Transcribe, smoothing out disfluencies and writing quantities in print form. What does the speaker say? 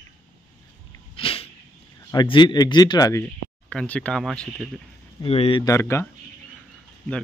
Exit అది కంచి కామాక్షి దేవి. ఇగో ఇది దర్గా.